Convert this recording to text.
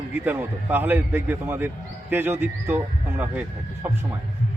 গীতার মতো, তাহলে দেখবে তোমাদের তেজদীপ্ত তোমরা হয়ে থাকবে সবসময়।